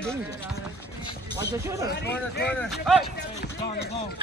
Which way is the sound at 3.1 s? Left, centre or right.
Left.